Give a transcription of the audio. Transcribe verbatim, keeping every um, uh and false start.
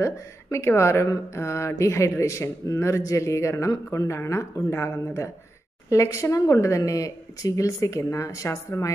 മിക്കവാറും ഡീഹൈഡ്രേഷൻ, നിർജ്ജലീകരണം കൊണ്ടാണ് ഉണ്ടാകുന്നത്. ലക്ഷണം കൊണ്ട് തന്നെ ചികിത്സിക്കുന്ന ശാസ്ത്രമായ.